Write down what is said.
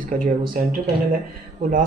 इसका जो है वो सेंटर पैनल है वो लास्ट।